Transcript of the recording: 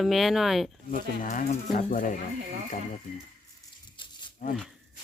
แม่น้อย มันเป็นหยังมันกัดบ่ได้หรอกมันกัดบ่ถึง